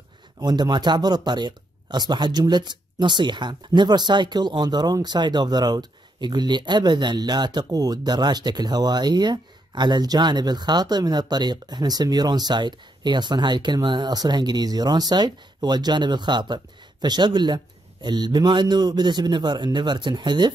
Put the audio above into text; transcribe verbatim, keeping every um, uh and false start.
وعندما تعبر الطريق. أصبحت جملة نصيحة. Never cycle on the wrong side of the road، يقول لي أبدا لا تقود دراجتك الهوائية على الجانب الخاطئ من الطريق. إحنا نسميه wrong side، هي أصلا هاي الكلمة أصلها إنجليزي، wrong side هو الجانب الخاطئ. فش أقول له؟ بما انه بدأت ب never، ال never تنحذف.